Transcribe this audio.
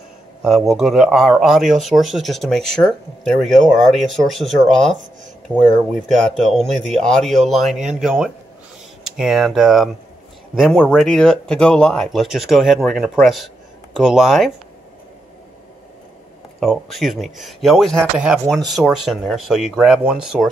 We'll go to our audio sources just to make sure. There we go. Our audio sources are off to where we've got only the audio line in going. And then we're ready to go live. Let's just go ahead and we're going to press go live. Oh, excuse me. You always have to have one source in there, so you grab one source.